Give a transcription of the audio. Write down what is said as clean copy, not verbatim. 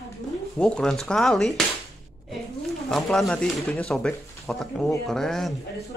Wow, keren sekali. Pelan-pelan nanti itunya sobek kotaknya. Wow, keren.